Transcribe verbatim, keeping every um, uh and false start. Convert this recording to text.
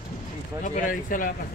No, pero ahí se la va a pasar.